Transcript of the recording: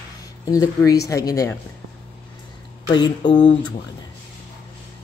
And look where he's hanging out. By an old one.